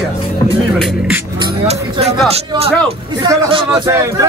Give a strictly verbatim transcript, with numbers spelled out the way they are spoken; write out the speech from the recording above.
Libre. Listo. Yo, y se los damos en tres.